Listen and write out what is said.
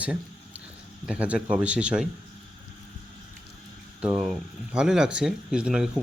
দেখা যাক কবে শেষ হয়। তো ভালোই লাগছে, কিছুদিন আগে খুব।